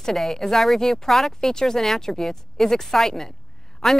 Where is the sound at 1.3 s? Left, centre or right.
Centre.